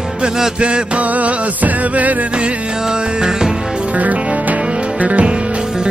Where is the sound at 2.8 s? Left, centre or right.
Centre.